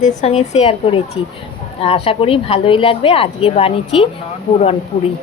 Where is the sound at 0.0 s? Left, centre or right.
Left.